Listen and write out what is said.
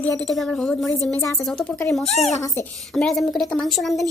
দিয়ে দিতে হবে আবার হলুদ মরিচ যেমনি যা আছে যত প্রকারের মশলা আছে। আমরা যেমন করে একটা মাংস রান্ধেন।